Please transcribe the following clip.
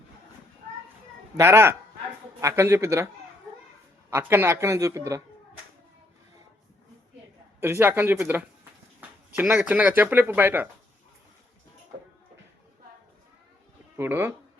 దారా అక్కని చూపిద్దురా, అక్కని చూపిద్దురా. రిషి అక్కని చూపిద్దురా. చిన్నగా చిన్నగా చెప్పులు ఇప్పు బయట. ఇప్పుడు.